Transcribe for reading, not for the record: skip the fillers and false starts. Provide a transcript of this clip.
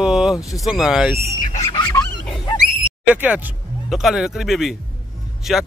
She's so nice. Hey, catch. Look at it, look at the baby. She had